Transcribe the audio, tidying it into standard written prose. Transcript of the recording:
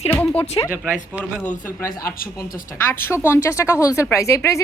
কিরকম পড়ছে? এটা প্রাইস পড়বে হোলসেল প্রাইস 850 টাকা। 850 টাকা হোলসেল প্রাইস। এই প্রাইসে।